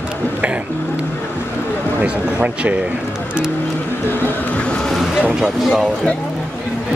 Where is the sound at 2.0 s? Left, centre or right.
Centre.